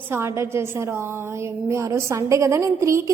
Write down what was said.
Order చేశారు. ఎమ్మి ఆ రోజు సండే కదా, నేను 3కి.